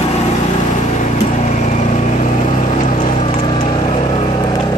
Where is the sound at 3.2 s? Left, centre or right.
Left.